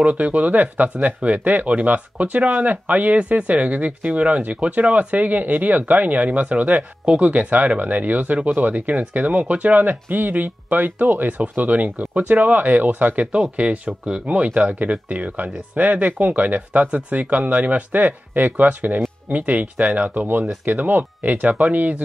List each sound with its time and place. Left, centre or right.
0.0 s speech: right
13.3 s speech: right